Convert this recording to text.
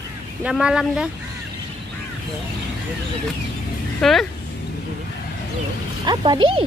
Dah malam dah. Hah? Apa di?